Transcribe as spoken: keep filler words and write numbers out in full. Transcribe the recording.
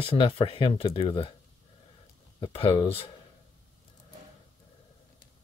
Just enough for him to do the, the pose.